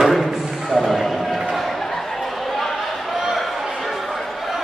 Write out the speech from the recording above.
Serving 7.